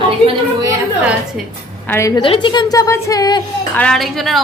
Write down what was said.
এখানে হয়ে একটা আছে, আর এর ভেতরে চিকেন চাপ আছে, আর আরেকজনের।